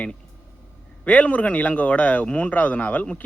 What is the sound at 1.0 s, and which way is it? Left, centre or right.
Speech, left.